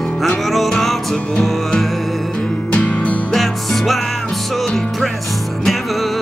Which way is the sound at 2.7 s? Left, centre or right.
Left.